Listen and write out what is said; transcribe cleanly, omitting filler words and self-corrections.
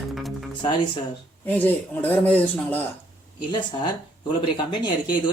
Sorry sir. ஏன் ஜெய், உங்கள்ட்ட வேறு மாதிரி எதுவும் சொன்னாங்களா? இல்லை சார், இவ்வளோ பெரிய கம்பெனியாக இருக்கே, இது.